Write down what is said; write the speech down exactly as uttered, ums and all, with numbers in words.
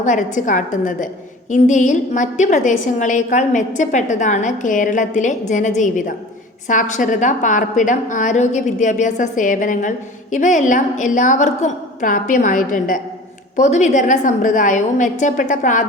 വരച്ച് കാട്ടുന്നത്. ഇന്ത്യയിൽ മറ്റ് പ്രദേശങ്ങളേക്കാൾ മെച്ചപ്പെട്ടതാണ് കേരളത്തിലെ ജനജീവിതം. സാക്ഷരത, പാർപ്പിടം, ആരോഗ്യ വിദ്യാഭ്യാസ സേവനങ്ങൾ ഇവയെല്ലാം എല്ലാവർക്കും പ്രാപ്യമായിട്ടുണ്ട്. പൊതുവിതരണ സമ്പ്രദായവും മെച്ചപ്പെട്ട പ്രാ.